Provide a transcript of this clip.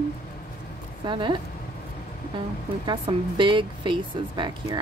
Is that it? Oh, we've got some big faces back here.